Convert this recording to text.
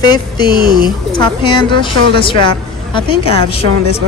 50. Top handle, shoulder strap. I think I've shown this.